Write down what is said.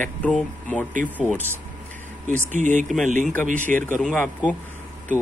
Electromotive force. तो इसकी एक मैं लिंक अभी शेयर करूंगा आपको। तो।